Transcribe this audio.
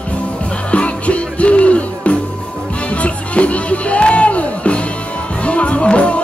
I can do just to keep it together.